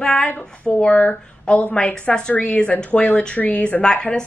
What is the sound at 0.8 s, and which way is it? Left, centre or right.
A woman's voice, left.